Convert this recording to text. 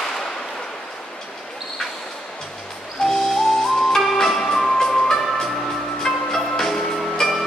(no speech)